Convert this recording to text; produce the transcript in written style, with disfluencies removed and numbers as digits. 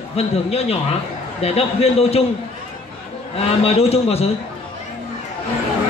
Phần thưởng nho nhỏ để động viên Đô Trung. Mời Đô Trung vào sân.